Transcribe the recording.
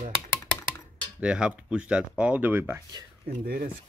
They have to push that all the way back. And there is.